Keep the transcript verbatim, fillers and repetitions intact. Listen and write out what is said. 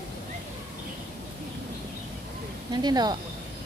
Nanti, Dok.